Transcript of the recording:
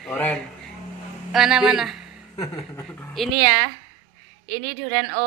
Oren. Mana? Ini ya. Ini durian.